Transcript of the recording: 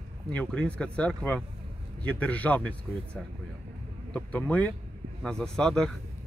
Ні, українська церква є державницькою церквою. Тобто ми на засадах